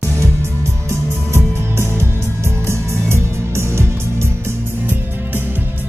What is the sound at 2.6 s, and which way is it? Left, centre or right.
Music, right.